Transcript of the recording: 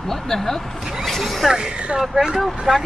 What the hell? Sorry, so Grande.